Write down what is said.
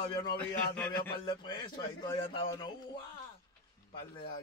No había par de pesos, ahí todavía estaba, no, ¡guau! Par de años.